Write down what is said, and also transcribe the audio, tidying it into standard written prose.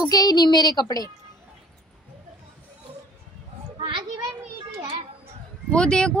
सूखे ही नहीं मेरे कपड़े। हाँ जी भाई, मीठी है। वो देखो।